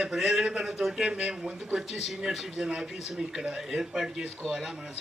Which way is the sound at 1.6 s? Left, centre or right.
Centre.